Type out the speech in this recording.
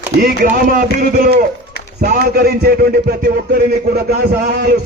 ఈ గ్రామ అభివృద్ధిలో సహకరించేటువంటి ప్రతి ఒక్కరిని కూడా సలహాలు.